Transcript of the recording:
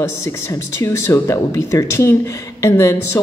Plus 6 times 2, so that would be 13, and then so